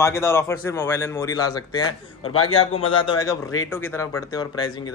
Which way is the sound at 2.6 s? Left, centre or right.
Centre.